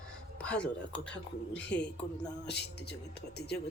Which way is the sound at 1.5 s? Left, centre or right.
Left.